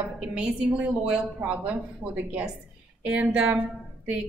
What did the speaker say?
Amazingly loyal program for the guests, and the